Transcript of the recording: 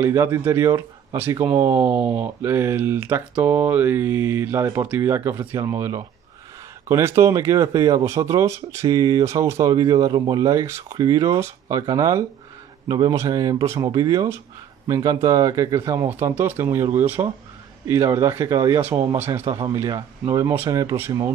Calidad interior, así como el tacto y la deportividad que ofrecía el modelo. Con esto me quiero despedir a vosotros. Si os ha gustado el vídeo, darle un buen like, suscribiros al canal. Nos vemos en próximos vídeos. Me encanta que crezcamos tanto, estoy muy orgulloso. Y la verdad es que cada día somos más en esta familia. Nos vemos en el próximo.